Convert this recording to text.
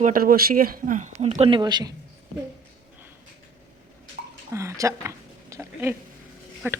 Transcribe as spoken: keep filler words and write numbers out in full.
Water పోసి కొన్ని పోసి. చ ఏ పట్టుకో.